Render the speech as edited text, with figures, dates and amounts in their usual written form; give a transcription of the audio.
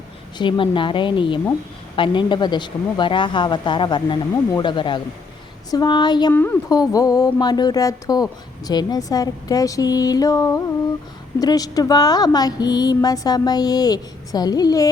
శ్రీమన్నారాయణీయము 12వ దశకము వరాహావతార వర్ణనము 3వ రాగం. స్వాయంభువో మనురథో జనసర్గశీలో దృష్ట్వా మహీమ సమయే సలిలే.